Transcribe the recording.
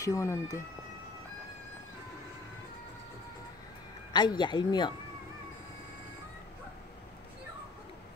비 오는데. 아이, 얄미워.